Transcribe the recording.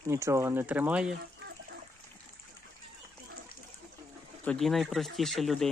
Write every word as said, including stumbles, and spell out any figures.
Нічого не тримає. Тоді найпростіше людині.